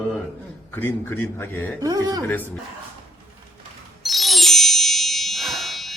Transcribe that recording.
그린 그린하게 이렇게 준비를 했습니다.